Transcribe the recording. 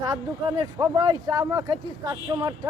চার দোকানে সবাই চা মা খাচ্ছিস, কাস্টমার।